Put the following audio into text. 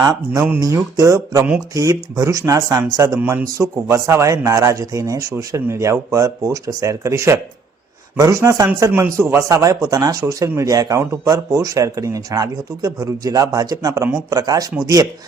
નવનિયુક્ત પ્રમુખથી ભરૂચના સાંસદ મનસુખ વસાવાએ નારાજ થઈને સોશિયલ મીડિયા ઉપર પોસ્ટ શેર કરી છે. ભરૂચના સાંસદ મનસુખ વસાવાએ પોતાના social media account ઉપર પોસ્ટ શેર કરીને જણાવ્યું હતું કે ભરૂચ જિલ્લા ભાજપના પ્રમુખ પ્રકાશ મોદીએ